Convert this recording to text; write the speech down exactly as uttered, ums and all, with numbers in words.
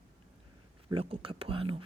W bloku kapłanów.